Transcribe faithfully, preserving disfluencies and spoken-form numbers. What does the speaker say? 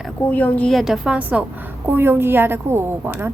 ကိုယုံကြည်တဲ့ defense လို့ကိုယုံကြည်ရာတစ်ခုကိုပေါ့နော်။